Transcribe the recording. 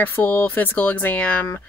Full physical exam.